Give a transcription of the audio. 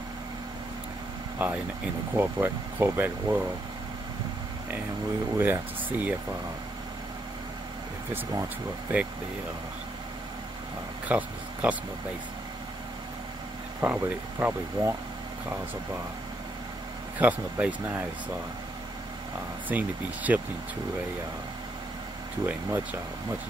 In the corporate Corvette world, and we have to see if it's going to affect the customer base. It probably won't, because of the customer base now is seem to be shifting to a much